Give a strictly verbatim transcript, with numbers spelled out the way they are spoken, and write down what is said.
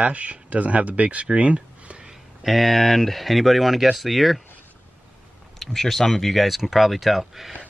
Doesn't have the big screen. And anybody want to guess the year? I'm sure some of you guys can probably tell.